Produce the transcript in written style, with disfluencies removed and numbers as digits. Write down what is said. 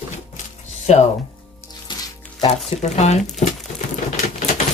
So that's super fun.